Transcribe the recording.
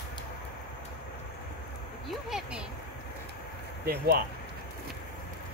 If you hit me. Then what?